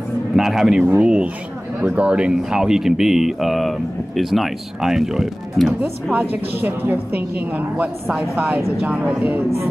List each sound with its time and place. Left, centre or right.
0.4 s a woman's voice: centre
6.1 s a woman's voice: right